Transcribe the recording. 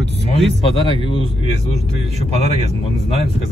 Может, подарок есть, уже ты еще подарок есть, мы не знаем, сказать.